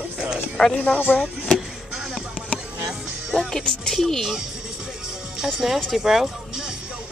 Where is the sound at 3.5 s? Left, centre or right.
Centre.